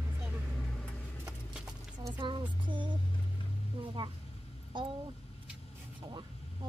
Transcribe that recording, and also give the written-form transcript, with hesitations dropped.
Let's go. So this one is T, and we got A, so yeah,